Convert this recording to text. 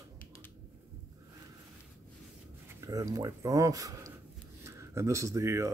Go ahead and wipe it off. And this is the